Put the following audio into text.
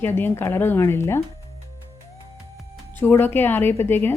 അധികം കളറ് കാണില്ല. ചൂടൊക്കെ ആറിയപ്പോഴത്തേക്കിന്.